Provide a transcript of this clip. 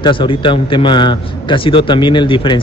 Ahorita un tema que ha sido también el diferencial.